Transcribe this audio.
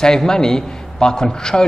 Save money by controlling.